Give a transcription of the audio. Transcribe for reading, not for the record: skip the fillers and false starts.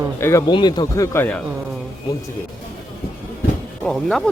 애가 몸이 더 클 거 아니야. 몸집이. 어, 없나 보다.